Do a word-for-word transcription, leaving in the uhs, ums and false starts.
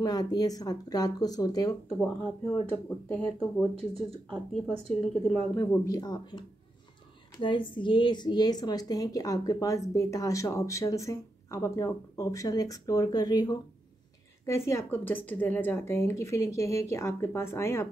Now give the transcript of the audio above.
में आती है सात रात को सोते वक्त तो वो आप हैं, और जब उठते हैं तो वो चीज़ जो आती है फर्स्ट चीज़ उनके दिमाग में वो भी आप हैं। गाइस ये ये समझते हैं कि आपके पास बेतहाशा ऑप्शंस हैं, आप अपने ऑप्शन एक्सप्लोर कर रही हो। गाइस ये आपको जस्टिस देना चाहते हैं। इनकी फीलिंग ये है कि आपके पास आएँ, आप।